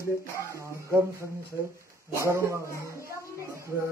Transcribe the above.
गर्न सक्ने सहयोग गरौँला भन्ने कुरा।